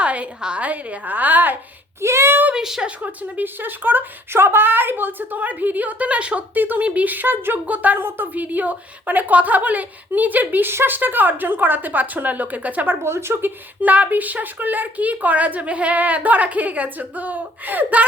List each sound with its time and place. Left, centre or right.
0.0 s a woman's voice: right
2.0 s speech: right
2.6 s a woman's voice: centre
2.8 s speech: right
3.4 s a woman's voice: right
7.9 s a woman's voice: right
8.4 s a woman's voice: right
10.5 s a woman's voice: right
12.9 s speech: right
13.8 s a woman's voice: right